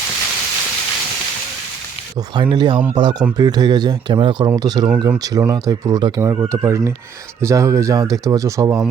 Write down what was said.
তো ফাইনালি আম পাড়া কমপ্লিট হয়ে গেছে। ক্যামেরা করার মতো সেরকম কেমন ছিল না, তাই পুরোটা ক্যামেরা করতে পারিনি। তো যাই হোক, এই যা দেখতে পাচ্ছ সব আম।